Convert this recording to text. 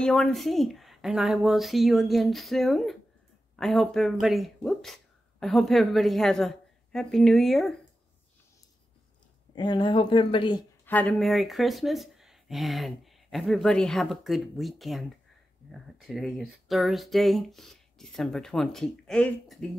You want to see. And I will see you again soon. I hope everybody, whoops, I hope everybody has a happy new year. And I hope everybody had a Merry Christmas. And everybody have a good weekend. Today is Thursday, December 28th.